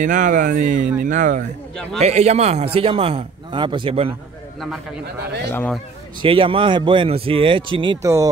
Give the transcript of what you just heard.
Ni nada, ni nada. Es Yamaha, sí es Yamaha. Ah, pues sí es bueno. Una marca bien rara. Vamos a ver. Si es Yamaha es bueno, si es chinito.